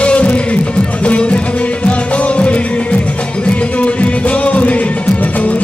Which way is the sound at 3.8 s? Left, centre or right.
Left.